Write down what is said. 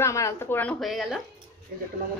আমার আলতা পরানো হয়ে গেল।